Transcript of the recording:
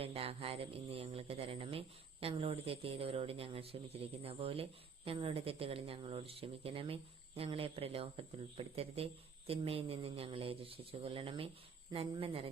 വേണ്ട ആഹാരം ഇന്ന് ഞങ്ങൾക്ക് തരണമേ. ഞങ്ങളോട് തെറ്റ് ചെയ്തവരോട് ഞങ്ങൾ ക്ഷമിച്ചിരിക്കുന്ന പോലെ ഞങ്ങളുടെ തെറ്റുകൾ ഞങ്ങളോട് ക്ഷമിക്കണമേ. ഞങ്ങളെ പ്രലോഭനത്തിൽ ഉൾപ്പെടുത്തരുതേ, തിന്മയിൽ നിന്ന് ഞങ്ങളെ രക്ഷിച്ചു കൊള്ളണമേ. നന്മ നിറഞ്ഞ